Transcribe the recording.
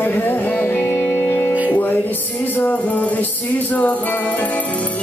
Head. Why this is over, this is over.